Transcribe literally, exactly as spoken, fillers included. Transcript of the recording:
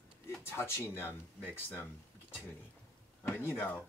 It, touching them makes them toony. I mean, you know.